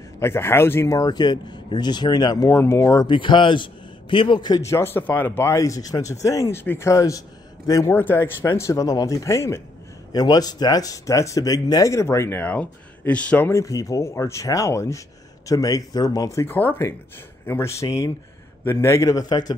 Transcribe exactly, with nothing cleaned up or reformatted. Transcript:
Like the housing market, you're just hearing that more and more because people could justify to buy these expensive things because they weren't that expensive on the monthly payment. And what's that's that's the big negative right now is so many people are challenged to make their monthly car payments. And we're seeing the negative effect of